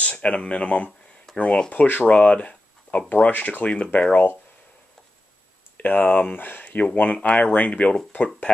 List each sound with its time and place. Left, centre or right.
0.0 s speech: left
3.1 s speech: left
5.8 s speech: left
6.6 s speech: left